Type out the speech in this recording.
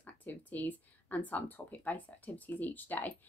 activities and some topic-based activities each day.